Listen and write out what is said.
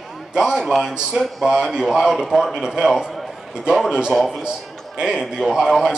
Guidelines set by the Ohio Department of Health, the Governor's Office, and the Ohio High